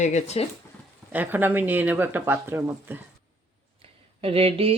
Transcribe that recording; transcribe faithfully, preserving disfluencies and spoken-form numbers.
হয়ে গেছে। এখন আমি নিয়ে নেব একটা পাত্রের মধ্যে। রেডি।